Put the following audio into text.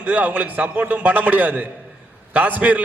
அவங்களுக்கு சப்போர்ட்டும் பண்ண முடியாது. காஷ்மீர்ல.